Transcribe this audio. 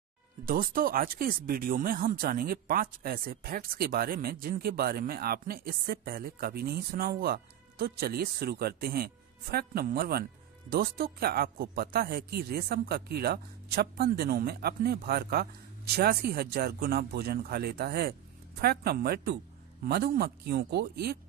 दोस्तों, आज के इस वीडियो में हम जानेंगे 5 ऐसे फैक्ट्स के बारे में जिनके बारे में आपने इससे पहले कभी नहीं सुना होगा। तो चलिए शुरू करते हैं। फैक्ट नंबर 1, दोस्तों क्या आपको पता है कि रेशम का कीड़ा 56 दिनों में अपने भार का 86,000 गुना भोजन खा लेता है। फैक्ट नंबर 2, मधुमक्खियों को एक